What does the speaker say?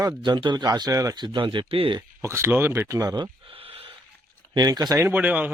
జంతువులకి ఆశ్రయం రక్షిద్దాం అని చెప్పి ఒక స్లోగన్ పెట్టున్నారు. నేను ఇంకా సైన్ బోర్డు.